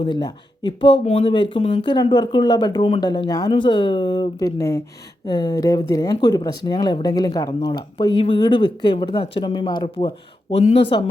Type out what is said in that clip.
പോകുന്നില്ല. ഇപ്പോൾ 3 പേർക്കും, നിങ്ങൾക്ക് 2 പേർക്കുള്ള ബെഡ്റൂം ഉണ്ടല്ലോ, ഞാനും പിന്നെ രേവതിയില്ലേ, ഞങ്ങൾക്കൊരു പ്രശ്നം, ഞങ്ങൾ എവിടെയെങ്കിലും കടന്നോളാം. അപ്പോൾ ഈ വീട് വിൽക്കുക, ഇവിടുന്ന് അച്ഛനും അമ്മയും മാറിപ്പോവുക, ഒന്നും.